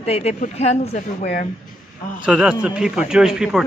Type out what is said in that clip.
They put candles everywhere. So that's the people, Jewish people.